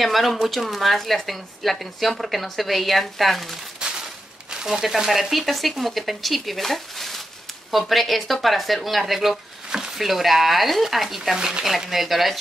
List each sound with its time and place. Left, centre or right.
0.0 s speech: centre
3.8 s a sound: right
4.6 s speech: centre
11.3 s speech: centre
11.9 s speech: centre